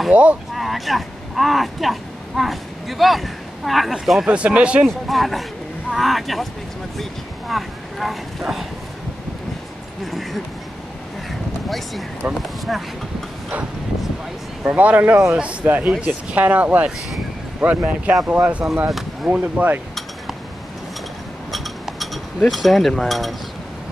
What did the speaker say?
Walt. Give up. Going for the submission. Spicy. Bravado knows that he just cannot let Breadman capitalize on that wounded leg. There's sand in my eyes.